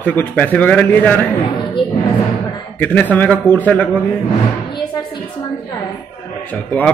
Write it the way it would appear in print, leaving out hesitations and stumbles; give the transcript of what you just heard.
से कुछ पैसे वगैरह लिए जा रहे हैं? नहीं, एक पैसा नहीं पड़ा है। कितने समय का कोर्स है लगभग ये? ये सर 6 मंथ का है। अच्छा, तो आप।